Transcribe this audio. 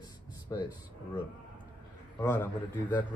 Space R. All right, I'm going to do that.